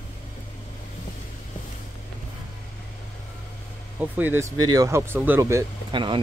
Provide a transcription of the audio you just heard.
Hopefully this video helps a little bit kind of